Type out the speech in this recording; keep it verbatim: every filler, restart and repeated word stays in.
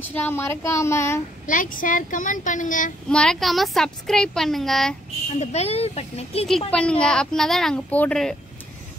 மறக்காம like, share, comment பண்ணுங்க. மறக்காம சப்ஸ்கிரைப் பண்ணுங்க. அந்த பெல் பட்டனை கிளிக் கிளிக் பண்ணுங்க. அப்படின்னா தான் நாங்கள் போடுற.